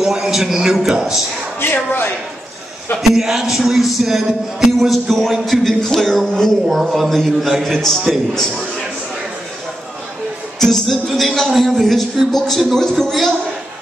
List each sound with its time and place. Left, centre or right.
0.0 s a man's voice: centre
1.6 s speech: left
3.0 s speech: centre
10.6 s speech: centre